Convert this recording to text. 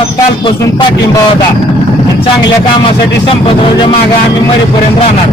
कालपासून पाठिंबा होता आणि चांगल्या कामासाठी संपतरावच्या मागे आम्ही मरेपर्यंत राहणार.